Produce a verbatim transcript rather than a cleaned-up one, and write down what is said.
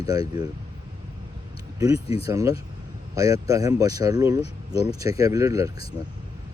İddia ediyorum. Dürüst insanlar hayatta hem başarılı olur, zorluk çekebilirler kısmen.